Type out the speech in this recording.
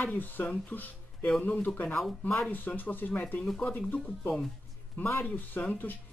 Mário Santos é o nome do canal, Mário Santos. Vocês metem no código do cupom Mário Santos.